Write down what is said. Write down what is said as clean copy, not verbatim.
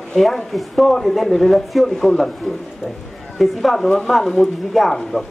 È anche storia delle relazioni con l'ambiente, che si vanno man mano modificando.